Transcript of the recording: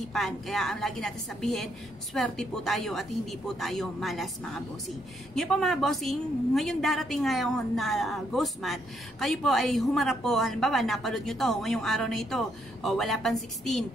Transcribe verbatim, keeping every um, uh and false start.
Kaya ang lagi natin sabihin, swerte po tayo at hindi po tayo malas, mga bossing. Ngayon po mga bossing, ngayon darating ngayon na ghost month, kayo po ay humarap po, halimbawa napanood nyo to ngayong araw na ito, o wala pang sixteen.